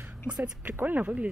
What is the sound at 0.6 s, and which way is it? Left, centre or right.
Speech, right.